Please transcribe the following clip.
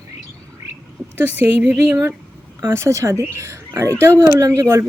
তো সেই ভেবেই আমার আসা ছাদে। আর এটাও ভাবলাম যে গল্প।